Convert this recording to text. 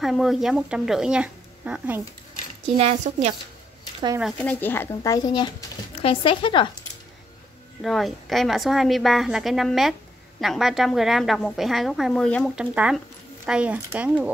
20 giá 150 nha. Đó, hàng China xuất Nhật. Khoan rồi, cái này chị hạ cần tay thôi nha. Khoan xét hết rồi. Rồi, cây mã số 23 là cây 5m, nặng 300 g, đọc 1,2 gốc 20, giá 180. Tay à, cán gỗ.